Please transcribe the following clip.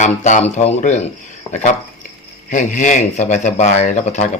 ามตามท้องเรื่องนะครับ แห้งๆ สบายๆรับประทานกับ